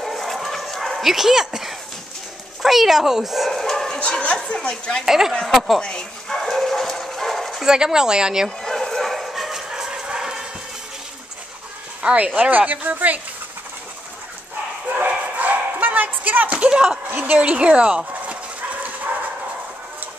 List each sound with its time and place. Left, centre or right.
0.0 s dog: centre
2.6 s speech: centre
5.0 s speech: centre
5.8 s dog: centre
7.6 s speech: centre
8.6 s bow-wow: centre
12.0 s a woman's voice: right
15.0 s bow-wow: right
17.1 s dog: right